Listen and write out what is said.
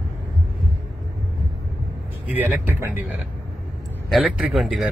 இது எலக்ட்ரிக் வண்டி வேற, எலக்ட்ரிக் வண்டி வேற.